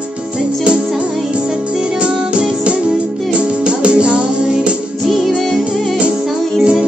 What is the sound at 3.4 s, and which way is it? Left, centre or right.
Music, right.